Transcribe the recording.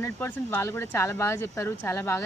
100% వాళ్ళు కూడా చాలా బాగా చెప్పారు, చాలా బాగా.